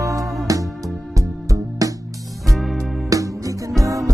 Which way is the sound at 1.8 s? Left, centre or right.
Right.